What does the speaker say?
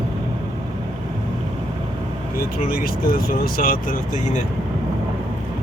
Petrole geçtikten sonra sağ tarafta yine.